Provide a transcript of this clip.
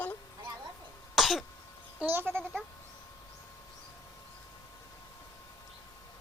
নিয়ে এসো তো দুটো।